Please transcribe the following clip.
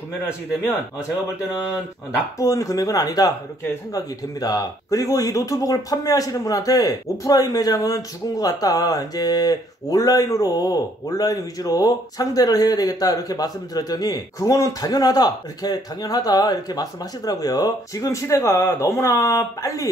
구매를 하시게 되면 제가 볼 때는 나쁜 금액은 아니다, 이렇게 생각이 됩니다. 그리고 이 노트북을 판매하시는 분한테 오프라인 매장은 죽은 것 같다, 이제 온라인 위주로 상대를 해야 되겠다, 이렇게 말씀드렸더니 그거는 당연하다, 이렇게 말씀하시더라고요. 지금 시대가 너무나 빨리